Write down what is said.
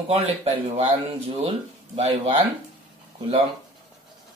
କଣ ଲେଖିପାରିବି? 1 joule by 1 coulomb.